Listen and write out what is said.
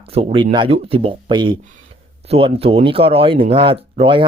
สุรินทร์อายุ 16 ปี ส่วนสูงนี้ก็115